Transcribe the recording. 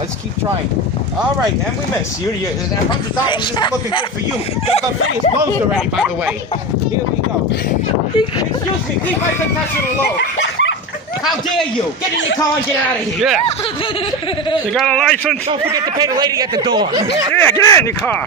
Let's keep trying. All right, and we miss. You, that $100 isn't looking good for you. The buffet is closed already, by the way. Here we go. Excuse me, leave my contestant alone. How dare you? Get in your car and get out of here. Yeah. You got a license? Don't forget to pay the lady at the door. Yeah, get in your car.